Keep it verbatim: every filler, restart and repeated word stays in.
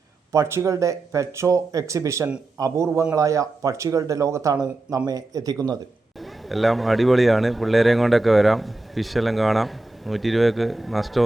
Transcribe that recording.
പക്ഷികളുടെ pet show exhibition അപൂർവങ്ങളായ പക്ഷികളുടെ ലോകത്താണ് നമ്മെ എത്തിക്കുന്നത്. എല്ലാം അടിപൊളിയാണ്. പിള്ളേരെയും കൊണ്ടൊക്കെ വരാം, ഫിഷെല്ലാം കാണാം. നൂറ്റി ഇരുപതൊക്കെ നഷ്ടം.